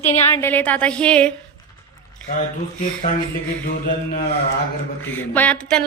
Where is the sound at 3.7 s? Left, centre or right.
Left.